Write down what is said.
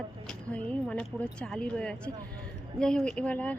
হয়নি, মানে পুরো চালই রয়ে গেছে। যাই হোক, এবেলা।